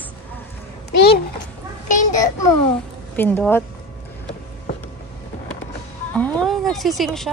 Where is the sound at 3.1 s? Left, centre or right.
Centre.